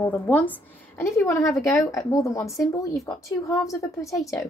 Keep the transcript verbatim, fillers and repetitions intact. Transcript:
More than once. And if you want to have a go at more than one symbol, you've got two halves of a potato.